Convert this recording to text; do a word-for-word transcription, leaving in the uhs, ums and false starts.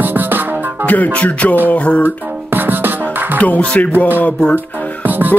Get your jaw hurt. Don't say Robert.